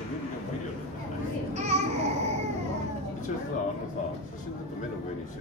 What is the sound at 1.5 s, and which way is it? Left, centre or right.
Babbling, centre.